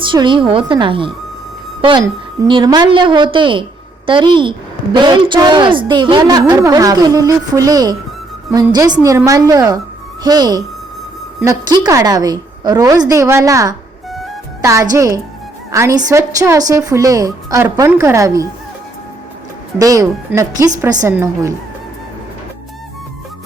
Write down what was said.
शिळी होत नाही, पण निर्माल्य होते तरी बेल रोजच्या रोज देवाला अर्पण केलेली फुले म्हणजेच निर्माल्य हे नक्की काढावे. रोज देवाला ताजे आणि स्वच्छ असे फुले अर्पण करावी, देव नक्कीच प्रसन्न होईल.